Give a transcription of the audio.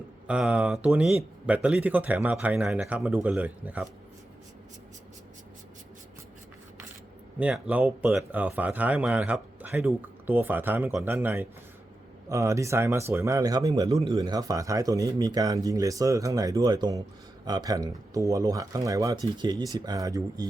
ตัวนี้แบตเตอรี่ที่เขาแถมมาภายในนะครับ มาดูกันเลยนะครับ เนี่ยเราเปิดฝาท้ายมานะครับ ให้ดูตัวฝาท้ายมันก่อนด้านใน ดีไซน์มาสวยมากเลยครับ ไม่เหมือนรุ่นอื่นนะครับ ฝาท้ายตัวนี้มีการยิงเลเซอร์ข้างในด้วยตรงแผ่นตัวโลหะข้างในว่า TK20R UE.